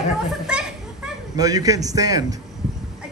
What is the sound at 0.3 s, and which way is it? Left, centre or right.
Children playing, centre.